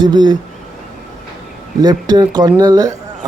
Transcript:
BGB lieutenant colonel.